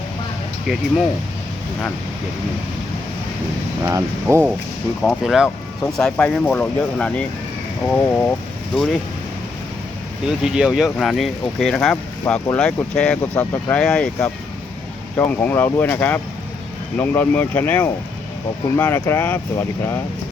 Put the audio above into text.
เกียรติอีโม่ทุกท่านเกียรติอีโม่ ร้านโอ้ซื้อของเสร็จแล้ว สงสัยไปไม่หมดหรอกเยอะขนาดนี้ โอ้โห ดูดิ ซื้อทีเดียวเยอะขนาดนี้ โอเคนะครับ ฝากกดไลค์กดแชร์กด subscribe ให้กับ ช่องของเราด้วยนะครับ นงดอนเมือง Channel ขอบคุณมากนะครับ สวัสดีครับ